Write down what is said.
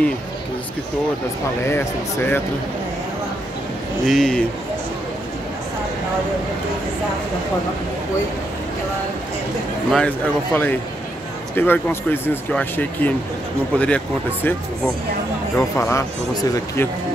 Os escritores, das palestras, etc. Mas eu falei, teve algumas coisinhas que eu achei que não poderia acontecer. Eu vou falar pra vocês aqui.